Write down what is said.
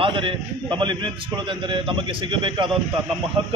ಆದರೆ ತಮ್ಮಲ್ಲಿ ವಿನಂತಿಸಿಕೊಳ್ಳುವುದೆಂದರೆ ನಮಗೆ ಸಿಗಬೇಕಾದಂಥ ನಮ್ಮ ಹಕ್ಕು.